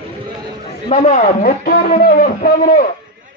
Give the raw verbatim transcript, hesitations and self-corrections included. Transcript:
ನಮ್ಮ ಮುತ್ತೂರಿನ ವಸ್ತವರು.